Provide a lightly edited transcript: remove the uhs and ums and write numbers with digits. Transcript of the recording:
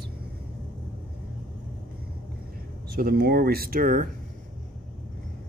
So the more we stir,